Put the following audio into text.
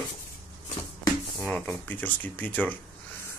Вот он, питерский Питер.